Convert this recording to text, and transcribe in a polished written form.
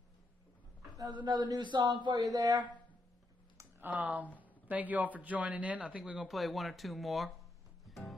That's another new song for you there. Thank you all for joining in. I think we're going to play one or two more.